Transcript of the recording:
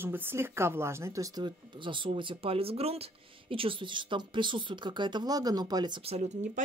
Быть слегка влажный, то есть вы засовываете палец в грунт и чувствуете, что там присутствует какая-то влага, но палец абсолютно не